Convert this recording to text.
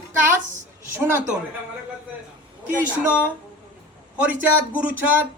কাজ সনাতন, কৃষ্ণ, হরিচাঁদ, গুরুচাঁদ।